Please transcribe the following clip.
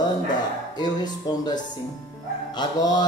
Eu respondo assim. Agora.